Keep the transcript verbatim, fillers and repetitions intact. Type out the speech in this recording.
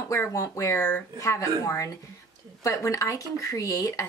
Wear, won't wear, haven't worn. But when I can create a